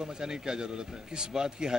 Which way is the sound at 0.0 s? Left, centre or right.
Right.